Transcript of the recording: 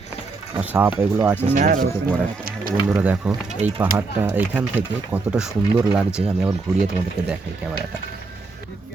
আর সাপ এগুলো আছে, সেগুলো চোখে পড়ে। বন্ধুরা দেখো এই পাহাড়টা এইখান থেকে কতটা সুন্দর লাগছে, আমি আবার ঘুরিয়ে তোমাদেরকে দেখাই ক্যামেরাটা।